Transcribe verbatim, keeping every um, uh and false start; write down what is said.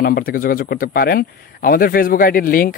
Number থেকে যোগাযোগ করতে পারেন। আমাদের ফেসবুক আইডির লিঙ্ক।